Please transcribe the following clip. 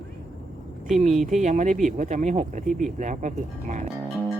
ที่มีที่ยังไม่ได้บีบก็จะไม่หกแต่ที่บีบแล้วก็คือออกมาแล้ว